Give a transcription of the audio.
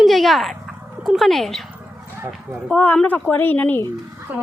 কোন জায়গা, কোনখানের? ও, আমরা ফাকুয়ারেই নানি।